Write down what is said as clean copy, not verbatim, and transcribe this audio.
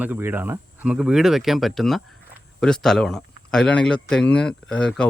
നമുക്ക് വീടാണ്. നമുക്ക് വീട് വെക്കാൻ പറ്റുന്ന ഒരു സ്ഥലമാണ്. അതിലാണെങ്കിൽ തെങ്ങ്,